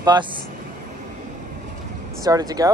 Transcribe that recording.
Bus started to go.